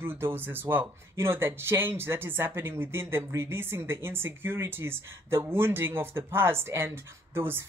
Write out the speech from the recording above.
Through those as well. You know, that change that is happening within them, releasing the insecurities, the wounding of the past, and those.